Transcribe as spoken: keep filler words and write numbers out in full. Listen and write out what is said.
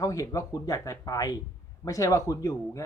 เขาเห็นว่าคุณอยากจะไป ไม่ใช่ว่าคุณอยู่เงี้ย